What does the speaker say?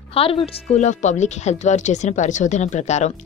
Harvard School of Public Health వారు చేసిన పరిశోధన ప్రకారం.